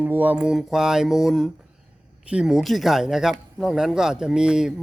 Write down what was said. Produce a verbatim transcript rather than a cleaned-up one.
วัวมูลควายมูล ขี้หมูขี้ไก่นะครับ นอกนั้นก็อาจจะมี